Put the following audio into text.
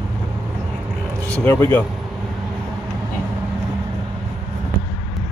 So there we go.